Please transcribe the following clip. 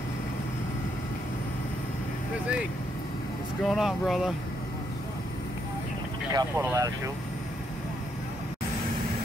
Busy. What's going on, brother? Yeah, put a ladder 2.